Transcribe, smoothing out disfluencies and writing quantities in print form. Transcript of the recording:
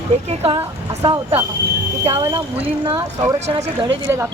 एकेकाळ असा होता की त्यावेळेला मुलींना संरक्षणाचे धडे दिले जात.